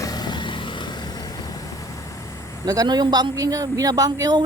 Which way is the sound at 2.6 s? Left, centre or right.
Right.